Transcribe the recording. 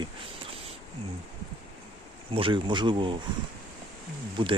Можливо, буде.